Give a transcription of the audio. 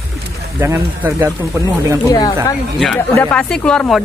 Jangan tergantung penuh dengan pemerintah. Kan ya. Udah pasti keluar modal.